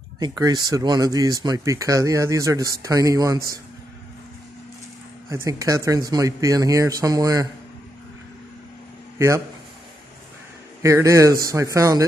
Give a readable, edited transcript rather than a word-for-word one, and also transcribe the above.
I think Grace said one of these might be Catherine. Yeah, these are just tiny ones. I think Catherine's might be in here somewhere. Yep. Here it is. I found it.